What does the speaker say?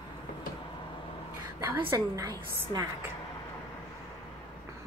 That was a nice snack.